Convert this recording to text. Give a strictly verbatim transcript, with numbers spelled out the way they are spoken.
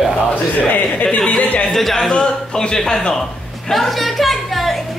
好，谢谢。哎哎，弟弟再讲一次，再讲一次。说同学看什么？同学看的。